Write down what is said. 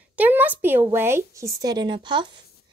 There must be a way, he said in a puff.